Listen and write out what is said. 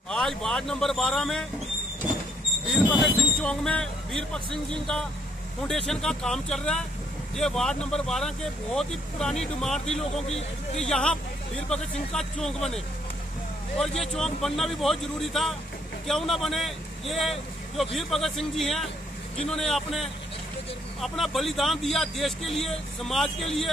आज ward number 12 में वीर भगत सिंह चौक में वीर भगत सिंह जी का फाउंडेशन का काम चल रहा है। ये वार्ड नंबर 12 के बहुत ही पुरानी डिमांड थी लोगों की कि यहाँ वीर भगत सिंह का चौक बने और ये चौक बनना भी बहुत जरूरी था। क्यों ना बने, ये जो वीर भगत सिंह जी हैं जिन्होंने अपना बलिदान दिया देश के लिए, समाज के लिए।